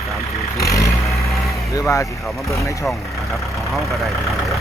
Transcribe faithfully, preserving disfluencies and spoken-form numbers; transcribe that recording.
สามศูนย์สี่ หรือว่าสิเขามาเบิ่งในช่องนะครับของเฮาก็ได้พี่น้องเด้อ